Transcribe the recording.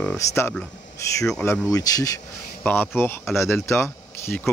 stable sur la Bluetti par rapport à la Delta qui,